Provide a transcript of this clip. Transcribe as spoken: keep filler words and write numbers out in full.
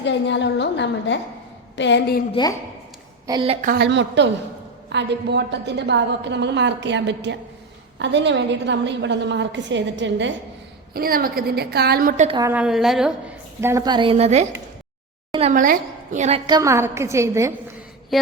കഴിഞ്ഞാലുള്ളൂ നമ്മുടെ പാൻറ്റിന്റെ എല്ലാ കാൽമുട്ടും അടി ബോട്ടത്തിന്റെ ഭാഗമൊക്കെ നമുക്ക് മാർക്ക് ചെയ്യാൻ പറ്റുക. അതിന് വേണ്ടിയിട്ട് നമ്മൾ ഇവിടെ ഒന്ന് മാർക്ക് ചെയ്തിട്ടുണ്ട്. ഇനി നമുക്കിതിന്റെ കാൽമുട്ട് കാണാനുള്ളൊരു ഇതാണ് പറയുന്നത്. നമ്മൾ ഇറക്കം മാർക്ക് ചെയ്ത്.